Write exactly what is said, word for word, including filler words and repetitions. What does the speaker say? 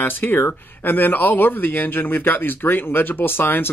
Here, and then all over the engine we've got these great legible signs.